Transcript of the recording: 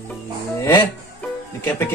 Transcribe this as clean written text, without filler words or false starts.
Dikrepek.